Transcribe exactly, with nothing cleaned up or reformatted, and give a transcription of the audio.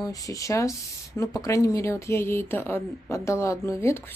Сейчас, ну, по крайней мере, вот я ей отдала одну ветку.